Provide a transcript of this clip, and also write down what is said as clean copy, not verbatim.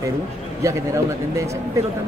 Perú ya ha generado una tendencia, pero también.